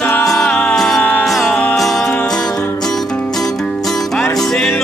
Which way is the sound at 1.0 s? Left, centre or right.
Left.